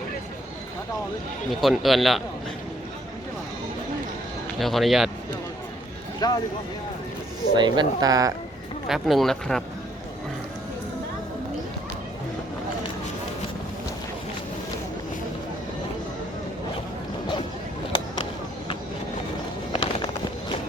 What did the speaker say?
มีคนเอิ้นแล้ว เดี๋ยวขออนุญาต ใส่แว่นตาแป๊บหนึ่งนะครับ